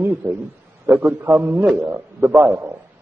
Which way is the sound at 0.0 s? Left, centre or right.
Right.